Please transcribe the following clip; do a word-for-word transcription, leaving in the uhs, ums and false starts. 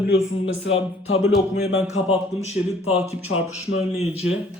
Biliyorsunuz mesela tabela okumayı ben kapattım. Şerit takip, çarpışma önleyici.